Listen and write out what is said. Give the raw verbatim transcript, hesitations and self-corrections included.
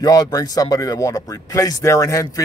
Y'all bring somebody that want to replace Darren Henfield.